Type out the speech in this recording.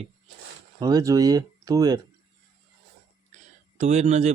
હવે જોઈએ તુવેર. તુવેરના જે